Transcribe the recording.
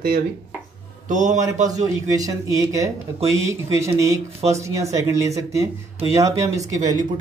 अभी तो हमारे पास जो इक्वेशन एक है, कोई इक्वेशन एक फर्स्ट या सेकंड ले सकते हैं। तो यहाँ पे हम इसकी वैल्यू पुट।